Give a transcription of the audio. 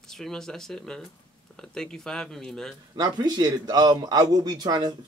That's pretty much that's it, man. Thank you for having me, man. And I appreciate it. I will be trying to